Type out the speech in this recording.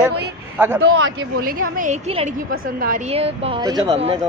कोई दो आके बोलेंगे हमें एक ही लड़की पसंद आ रही है। तो जब हमने।